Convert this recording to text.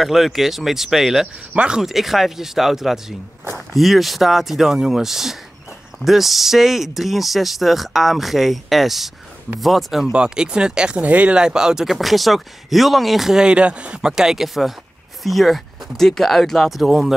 Erg leuk is om mee te spelen. Maar goed, ik ga eventjes de auto laten zien. Hier staat hij dan, jongens. De C63 AMG S. Wat een bak. Ik vind het echt een hele lijpe auto. Ik heb er gisteren ook heel lang in gereden. Maar kijk even. 4 dikke uitlaten eronder.